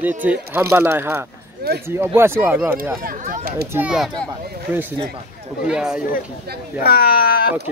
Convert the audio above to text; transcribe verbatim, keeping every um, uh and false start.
Te Humber Line ha. Nti Ɔboase wɔ around, yeah. Nti yeah, Prince ni obiara yɛ okay, yeah, okay.